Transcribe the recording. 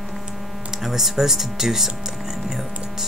I was supposed to do something, I knew it.